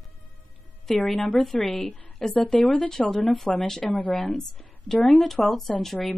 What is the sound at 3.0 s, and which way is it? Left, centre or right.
Speech, left.